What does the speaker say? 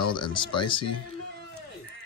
Mild and spicy.